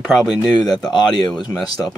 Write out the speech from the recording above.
Probably knew that the audio was messed up.